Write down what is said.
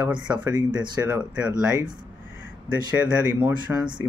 Our suffering, they share their life, they share their emotions.